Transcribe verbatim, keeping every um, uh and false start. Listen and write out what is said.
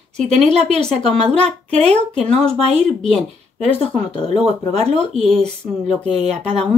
Si tenéis la piel seca o madura, creo que no os va a ir bien. Pero esto es como todo, luego es probarlo y es lo que a cada uno.